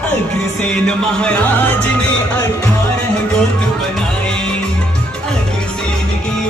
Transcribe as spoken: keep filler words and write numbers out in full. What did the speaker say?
अग्रसेन महाराज ने अठारह गोत्र बनाए। अग्रसेन के।